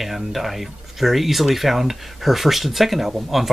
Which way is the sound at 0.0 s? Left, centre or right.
Centre.